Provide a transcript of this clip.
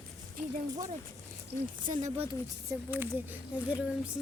Підемо в город, це на батуті, це буде на 1.